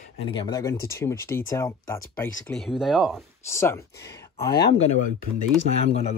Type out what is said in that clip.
And again, without going into too much detail, that's basically who they are. So I am going to open these and I am going to